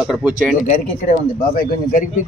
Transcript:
అక్కడ పూజ చేయండి. గరికి ఇక్కడే ఉంది బాబాయ్, కొంచెం గరికి.